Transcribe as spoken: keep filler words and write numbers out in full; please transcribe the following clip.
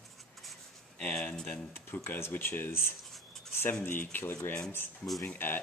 And then the Pukas, which is seventy kilograms, moving at